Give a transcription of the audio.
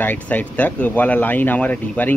Right side तक वाला line हमारा डिबारिंग।